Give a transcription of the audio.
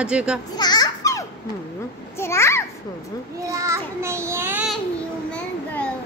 जाएगा। जिराफ है? Giraffe? Giraffe नहीं है, ह्यूमन।